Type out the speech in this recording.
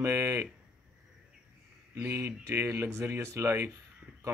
May lead a luxurious life.